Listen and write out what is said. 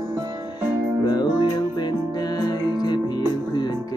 เรายังเป็นได้แค่เพียงเพื่อนกัน